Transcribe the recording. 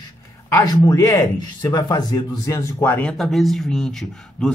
As mulheres, você vai fazer 240 vezes 20.